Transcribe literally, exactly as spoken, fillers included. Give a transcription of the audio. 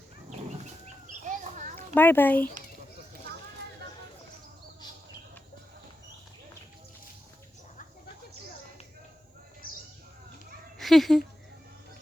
Bye bye.